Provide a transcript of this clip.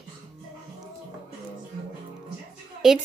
It's